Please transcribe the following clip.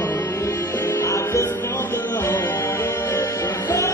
I just don't belong.